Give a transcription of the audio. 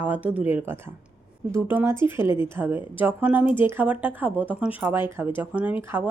খাওয়া তো দূরের কথা। দুটো মাছই ফেলে দিতে হবে। যখন আমি যে খাবারটা খাবো তখন সবাই খাবে, যখন আমি খাবো।